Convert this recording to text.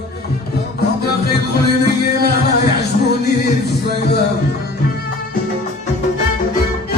باقي الغريبية يعجبوني الصيدة.